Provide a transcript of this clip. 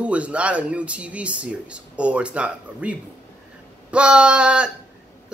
Who is not a new TV series, or it's not a reboot, but the